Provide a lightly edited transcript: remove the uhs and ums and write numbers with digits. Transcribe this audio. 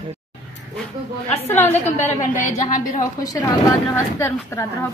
अस्सलाम वालेकुम प्यारे बहन भाई, जहाँ भी रहो खुश रहो, आबाद रहो, हंसते मुस्कुराते रहो।